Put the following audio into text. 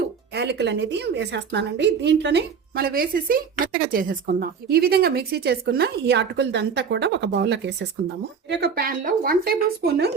యాలకులు అనేది వేసేస్తున్నానండి. దీంట్లోనే మళ్ళీ వేసేసి మెత్తగా చేసేసుకుందాం. ఈ విధంగా మిక్సీ చేసుకున్న ఈ అటుకులదంతా కూడా ఒక బౌల్లోకి వేసేసుకుందాము. ఒక ప్యాన్ లో 1 టేబుల్ స్పూన్